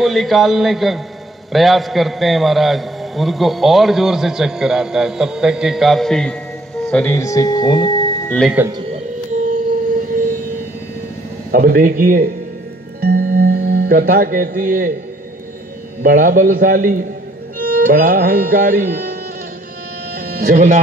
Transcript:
निकालने का प्रयास करते हैं महाराज, उनको और जोर से चक्कर आता है, तब तक कि काफी शरीर से खून निकल चुका। अब देखिए, कथा कहती है बड़ा बलशाली, बड़ा अहंकारी, जब।